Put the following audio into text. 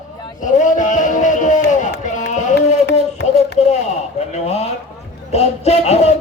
सर्वांनी टाळी वाजवा, टाळी वाजवून स्वागत करा. धन्यवाद. त्यांच्या.